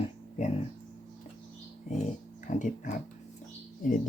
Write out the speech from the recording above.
เปลี่ยน ฮาร์ดดิสก์นะครับ SSD.